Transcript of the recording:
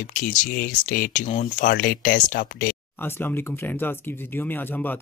कीजिए। Stay tuned for latest update. अस्सलाम वालेकुम फ्रेंड्स, आज की वीडियो में आज हम बात।